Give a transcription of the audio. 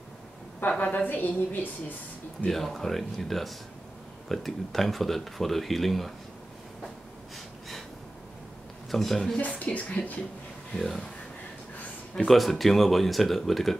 But does it inhibit his eating? Yeah, correct. It does. But time for the healing. Sometimes. He just keeps scratching. Yeah. Because the tumor was inside the vertical.